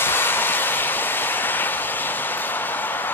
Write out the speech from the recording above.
(no speech)